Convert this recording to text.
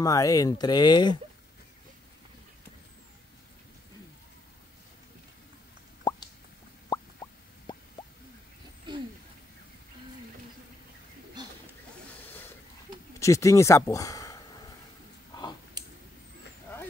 Entre Chistín y Sapo.